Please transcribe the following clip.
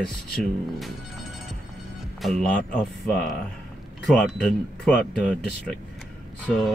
To a lot of throughout the district. So.